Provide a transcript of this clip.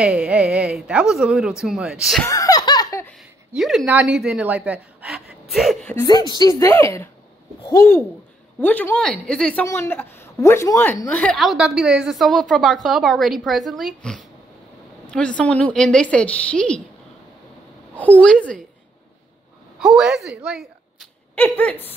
Hey, that was a little too much. You did not need to end it like that. Zeke, she's dead. Who? Which one? Is it someone? Which one? I was about to be like, is it someone from our club already presently? Or is it someone new? And they said she. Who is it? Who is it? Like, if it's